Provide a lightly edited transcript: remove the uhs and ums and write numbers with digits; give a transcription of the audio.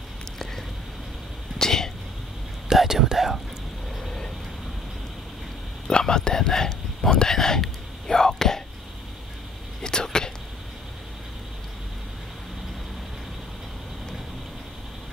ジン、大丈夫だよ。頑張ってね。問題ない。You're okay. It's okay.